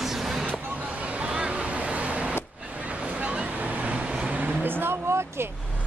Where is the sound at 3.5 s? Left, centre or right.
Right.